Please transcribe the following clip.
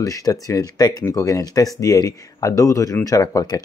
Sollecitazioni del tecnico che nel test di ieri ha dovuto rinunciare a qualche